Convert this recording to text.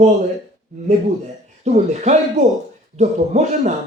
Ніколи не буде. Тому нехай Бог допоможе нам.